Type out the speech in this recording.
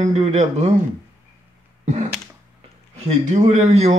Do with that balloon? Okay, do whatever you want.